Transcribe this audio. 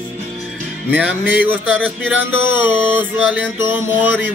Mi amigo está respirando su aliento moribundo.